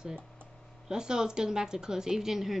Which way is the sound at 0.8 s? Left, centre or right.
Centre.